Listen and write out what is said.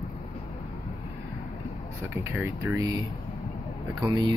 So I can carry 3. I can only